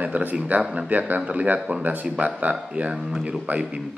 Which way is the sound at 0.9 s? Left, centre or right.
Right.